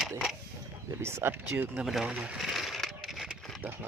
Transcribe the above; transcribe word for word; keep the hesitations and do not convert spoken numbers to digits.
ទេវាដូចស្អិតជើងតែម្ដងបាទដោះ។